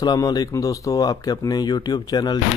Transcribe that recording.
अस्सलाम दोस्तों, आपके अपने YouTube channel.